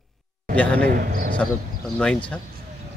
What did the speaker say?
बिहानै सर नुहाइन्छ।